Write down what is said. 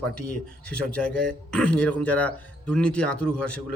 পাঠিয়ে সেসব জায়গায় এরকম যারা দুর্নীতি আঁতুড়ঘর সেগুলো।